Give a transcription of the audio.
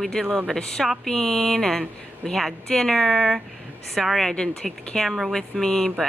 We did a little bit of shopping and we had dinner. Sorry I didn't take the camera with me, but